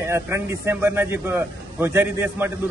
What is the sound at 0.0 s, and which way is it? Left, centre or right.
A man's voice, centre.